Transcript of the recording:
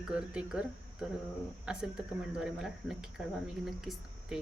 कर, ते कर. तर असेल तर कमेंटद्वारे मला नक्की कळवा, मी नक्कीच ते.